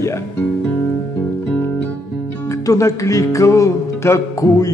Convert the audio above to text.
Кто накликал такую?